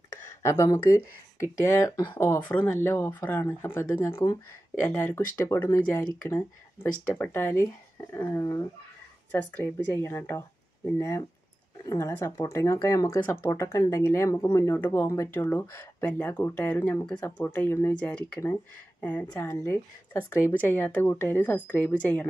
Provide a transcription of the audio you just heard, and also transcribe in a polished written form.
അപ്പോൾ നമുക്ക് കിട്ടിയ ഓഫർ നല്ല ഓഫറാണ്. അപ്പോൾ ഇത് നിങ്ങൾക്കും എല്ലാവർക്കും ഇഷ്ടപ്പെടുമെന്ന് വിചാരിക്കണ്. അപ്പോൾ ഇഷ്ടപ്പെട്ടാൽ സബ്സ്ക്രൈബ് ചെയ്യണം കേട്ടോ. പിന്നെ നിങ്ങളെ സപ്പോർട്ടിങ്ങൊക്കെ നമുക്ക് സപ്പോർട്ടൊക്കെ ഉണ്ടെങ്കിലേ നമുക്ക് മുന്നോട്ട് പോകാൻ പറ്റുള്ളൂ. അപ്പോൾ എല്ലാ കൂട്ടുകാരും നമുക്ക് സപ്പോർട്ട് ചെയ്യുമെന്ന് വിചാരിക്കണ്. ചാനൽ സബ്സ്ക്രൈബ് ചെയ്യാത്ത കൂട്ടുകാർ സബ്സ്ക്രൈബ് ചെയ്യണം.